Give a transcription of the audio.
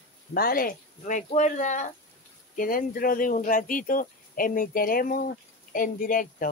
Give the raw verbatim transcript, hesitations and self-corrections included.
¿Vale? Recuerda que dentro de un ratito emitiremos en directo.